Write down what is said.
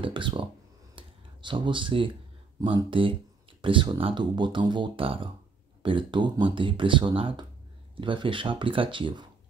Pessoal, só você manter pressionado o botão voltar, ó. Apertou, manter pressionado, ele vai fechar o aplicativo.